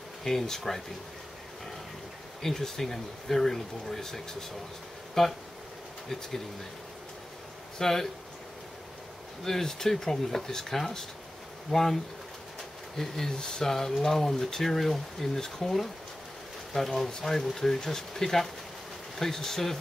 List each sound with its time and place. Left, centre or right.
0.2 s speech: centre
2.4 s speech: centre
7.8 s speech: centre
9.4 s speech: centre